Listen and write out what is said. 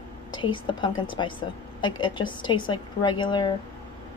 Taste the pumpkin spice though. Like, it just tastes like regular.